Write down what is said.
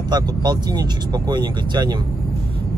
Так вот полтинничек спокойненько тянем.